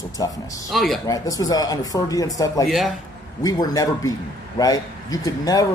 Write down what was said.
Toughness. Oh, yeah. Right? This was under Fergie and stuff like Yeah. We were never beaten, right? You could never.